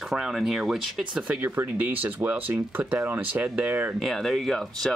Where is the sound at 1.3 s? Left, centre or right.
Right.